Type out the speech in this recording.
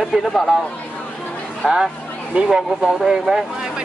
ลปินหรือเปล่าเรา ฮะมีวงของตัวเองไหม?